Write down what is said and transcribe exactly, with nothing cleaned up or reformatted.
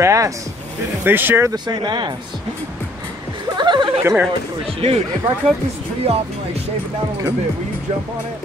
Ass. They share the same ass. Come here. Dude, if I cut this tree off and like shave it down a little bit, will you jump on it?